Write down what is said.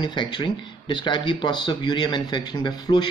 Manufacturing. Describe the process of urea manufacturing by flow.